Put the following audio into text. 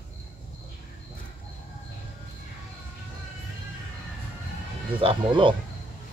Dit is Ahmo no.